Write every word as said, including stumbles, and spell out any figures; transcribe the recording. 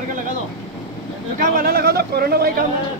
लगा दो, जुकाम वाला लगा दो, कोरोना भाई काम।